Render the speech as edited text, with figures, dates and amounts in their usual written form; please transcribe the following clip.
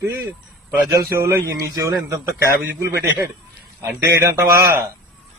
ప్రజల చెవులో మీ చెవులో ఇంతంత క్యాబేజీ పూలు పెట్టేశాడు. అంటే ఏంటంటావా?